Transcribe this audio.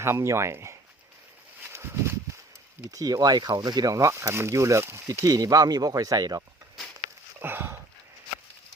หำย่อย วิธีอ้อยเขาเนาะพี่น้องเนาะคันมันอยู่เลิกวิธีนี่บ้ามีบ่ค่อยใส่ดอก